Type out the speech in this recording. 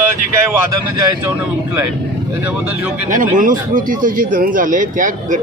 जे काही वादंग ज्या याच्यावर उठलाय त्याच्याबद्दल योग्य नाही, मनुस्मृतीचं जे दहन झालंय त्या.